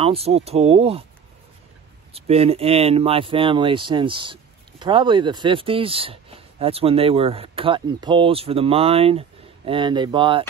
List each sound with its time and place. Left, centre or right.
0.0 s speech: right
2.1 s speech: right